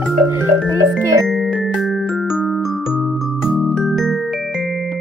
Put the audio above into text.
Are you scared?